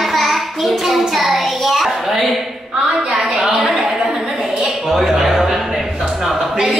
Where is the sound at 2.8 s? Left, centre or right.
Centre.